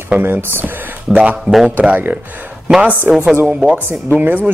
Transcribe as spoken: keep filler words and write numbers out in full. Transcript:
Equipamentos da Bontrager. Mas eu vou fazer o unboxing do mesmo.